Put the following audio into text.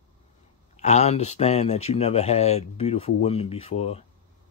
I understand that you never had beautiful women before.